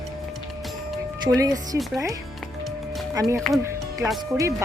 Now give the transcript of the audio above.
চলে এসেছি প্রায়। আমি এখন ক্লাস করি।